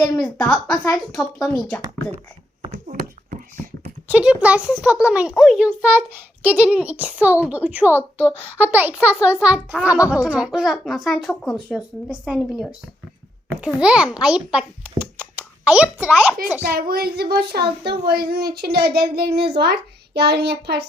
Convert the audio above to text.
Dağıtmasaydı toplamayacaktık. Çocuklar, siz toplamayın. Uyuyun, saat gecenin 2'si oldu, 3'ü oldu. Hatta 2 saat sonra saat sabah Tamam baba, olacak. Tamam, uzatma, sen çok konuşuyorsun. Biz seni biliyoruz. Kızım, ayıp bak. Ayıptır, ayıptır. Çocuklar, valizi boşalttım. Valizin içinde ödevleriniz var. Yarın yaparsınız.